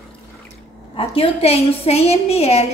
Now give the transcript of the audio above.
Aqui eu tenho 100 ml.